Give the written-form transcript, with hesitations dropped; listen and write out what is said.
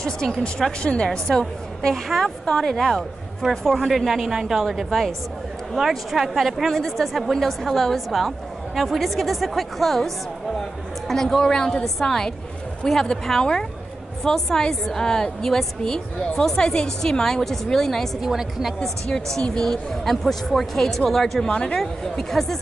Interesting construction there. So they have thought it out for a $499 device. Large trackpad. Apparently this does have Windows Hello as well. Now if we just give this a quick close and then go around to the side, we have the power, full-size USB, full-size HDMI, which is really nice if you want to connect this to your TV and push 4K to a larger monitor. Because this